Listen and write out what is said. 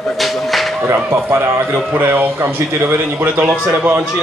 Rampa padá, kdo půjde okamžitě do vedení, bude to Lokse nebo Anči.